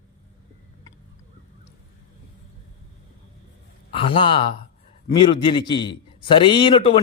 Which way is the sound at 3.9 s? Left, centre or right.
Centre.